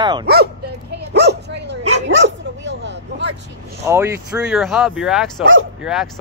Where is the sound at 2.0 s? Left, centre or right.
Right.